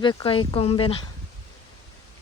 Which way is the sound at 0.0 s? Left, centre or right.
Centre.